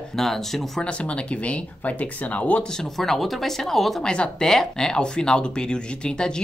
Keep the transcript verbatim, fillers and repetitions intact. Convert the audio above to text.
Na, se não for na semana que vem, vai ter que ser na outra, se não for na outra, vai ser na outra, mas até, né, ao final do período de trinta dias,